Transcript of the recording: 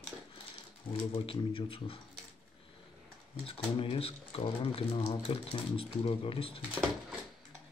հոլովակի միջոցով։ Բայց գոնե ես կարող եմ գնահատել, թե ինձ դուր է գալիս, թե չէ։